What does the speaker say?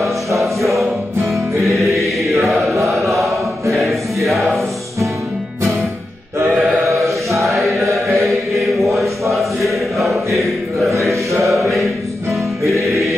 Station, Lala, kennst die aus. Der Schneider geht im Wald spazieren, da kommt der frische Wind.